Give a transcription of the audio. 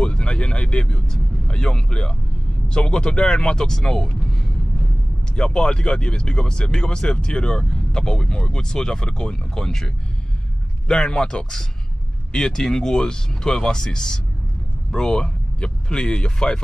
In a debut, a young player. So we go to Darren Mattocks now. Yeah, Paul Tigger Davis, big up yourself. Big up yourself, Theodore Tappa Whitmore. Good soldier for the country. Darren Mattocks, 18 goals, 12 assists. Bro, you play, you fight.